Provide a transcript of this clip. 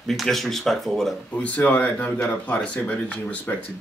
Be disrespectful, whatever. But we say all that, now we gotta apply the same energy and respect to